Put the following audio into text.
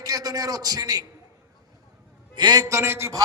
एके दनेरो छेनी, एक दनेती।